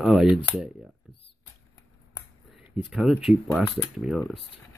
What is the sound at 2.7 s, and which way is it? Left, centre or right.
Speech, centre.